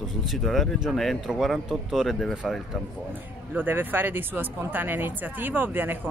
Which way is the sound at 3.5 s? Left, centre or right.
Right.